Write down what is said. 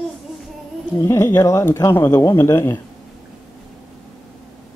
Yeah, you got a lot in common with a woman, don't you?